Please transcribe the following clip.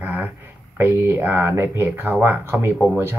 ไปในเพจเขาว่าเขามีโปรโมชั่น